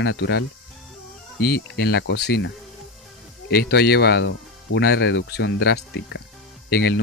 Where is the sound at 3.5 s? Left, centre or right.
Left.